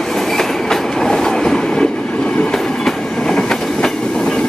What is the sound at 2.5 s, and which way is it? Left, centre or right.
Train, centre.